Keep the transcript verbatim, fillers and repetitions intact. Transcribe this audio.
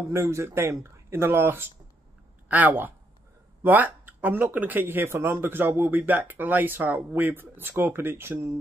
News at Den in the last hour. Right? I'm not going to keep you here for long because I will be back later with score predictions.